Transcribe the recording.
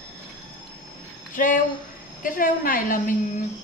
Rêu, cái rêu này là mình.